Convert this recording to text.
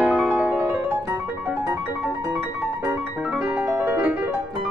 (no speech)